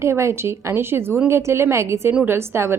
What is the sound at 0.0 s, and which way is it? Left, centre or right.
A woman's voice, right.